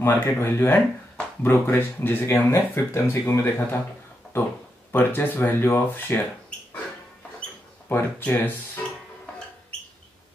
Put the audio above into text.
Market value and brokerage, जैसे कि हमने फिफ्थ एमसीक्यू में देखा था। तो purchase value of share, purchase।